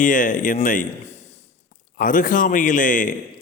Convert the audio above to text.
என்னை அருகாமையிலே.